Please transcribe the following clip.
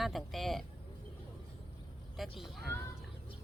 ตั้งแต่ตี 5 จ้ะ